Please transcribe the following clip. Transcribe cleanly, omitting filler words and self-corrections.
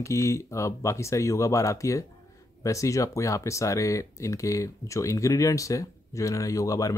की बाकी सारी योगा बार आती है, वैसे ही जो आपको यहाँ पे सारे इनके जो इंग्रेडिएंट्स है जो इन्होंने योगा बार में।